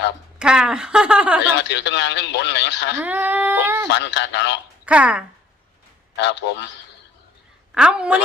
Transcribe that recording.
ครับ ค่ะ แต่ยังมาถือเครื่องรางเครื่องบนอะไรอย่างเงี้ย ผมฝันคักนะเนาะ ค่ะ ครับผม เอามื้อ